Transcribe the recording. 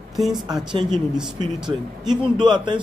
Things are changing in the spirit realm. Even though at times.